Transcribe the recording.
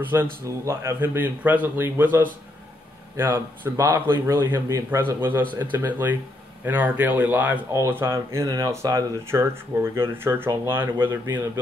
Sense of Him being presently with us, symbolically, really Him being present with us intimately in our daily lives all the time, in and outside of the church, where we go to church online or whether it be in a